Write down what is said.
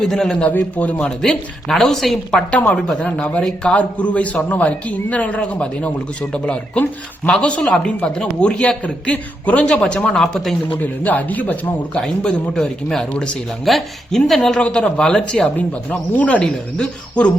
விதை நெல் இருந்தாவே போதுமானது. நடவு செய்யும் பட்டம் அப்படின்னு பார்த்தீங்கன்னா நவரை, கார், குருவை, சொர்ணவாரிக்கு இந்த நெல் ரகம் பார்த்தீங்கன்னா உங்களுக்கு சூட்டபிளா இருக்கும். மகசூல் அப்படின்னு பார்த்தீங்கன்னா ஒரு ஏக்கருக்கு குறைஞ்சபட்சமா 45 மூட்டையிலிருந்து அதிகபட்சமா உங்களுக்கு 50 மூட்டை வரைக்குமே அறுவடை செய்யலாங்க. இந்த நெல் ரகத்தோட வளர்ச்சி அப்படின்னு பார்த்தீங்கன்னா 3 அடியிலிருந்து ஒரு